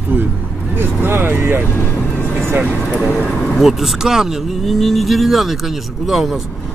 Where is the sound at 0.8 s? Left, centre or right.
Right.